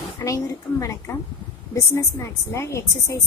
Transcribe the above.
அனைவருக்கும் வணக்கம். பிஸ்னஸ் மேக்ஸில் எக்ஸசைஸ்.